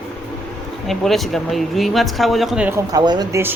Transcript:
আমি বলেছিলাম ওই রুই মাছ খাবো যখন এরকম খাবো, এবার দেশি।